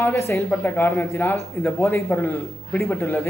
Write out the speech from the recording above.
செயல்பட்ட காரணத்தினால் இந்த போதைப் பொருள் பிடிபட்டுள்ளது.